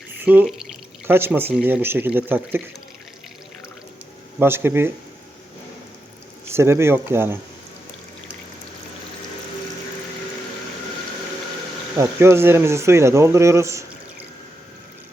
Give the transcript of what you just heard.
Su kaçmasın diye bu şekilde taktık. Başka bir sebebi yok yani. Evet, gözlerimizi su ile dolduruyoruz.